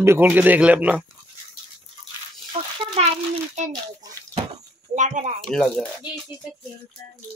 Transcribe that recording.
भी खोल के देख ले अपना। पक्का बैडमिंटन होगा लग रहा है। लग रहा है। ये इसी से खेलता है।